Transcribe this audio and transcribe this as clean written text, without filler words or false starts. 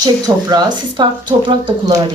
Çiçek toprağı. Siz farklı toprak da kullanabilirsiniz.